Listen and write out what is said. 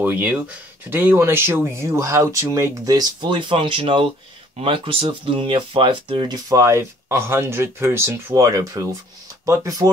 For you. Today I want to show you how to make this fully functional Microsoft Lumia 535 100% waterproof. But before